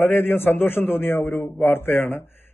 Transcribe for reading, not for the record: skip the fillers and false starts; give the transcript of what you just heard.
വളരെയധികം സന്തോഷം തോന്നിയ ഒരു വാർത്തയാണ്.